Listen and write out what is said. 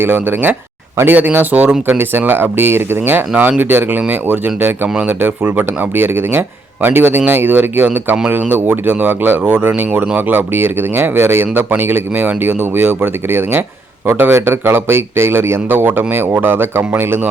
வந்துருங்க. வண்டி பார்த்தீங்கன்னா ஷோரூம் கண்டிஷனில் அப்படியே இருக்குதுங்க. நான்கு டயர்களுமே ஒரிஜினல் டயர், கம்பெனி வந்த tyre, full button அப்படியே இருக்குதுங்க. வண்டி பார்த்தீங்கன்னா இது வரைக்கும் வந்து கம்பெனிலேருந்து ஓட்டிட்டு வந்த வாக்கில், ரோடு ரன்னிங் ஓடுன வாக்கில் அப்படியே இருக்குதுங்க. வேறு எந்த பணிகளுக்குமே வண்டி வந்து உபயோகப்படுத்த கிடையாதுங்க. ரொட்டவேட்டர், கலப்பை, டெய்லர் எந்த ஓட்டமே ஓடாத கம்பெனிலேருந்து.